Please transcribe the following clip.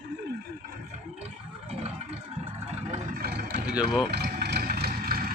যাব।